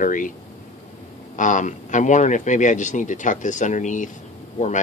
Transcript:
I'm wondering if maybe I just need to tuck this underneath where my